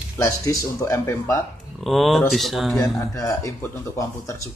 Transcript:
Flash disk untuk MP4. Oh, terus bisa. Kemudian ada input untuk komputer juga.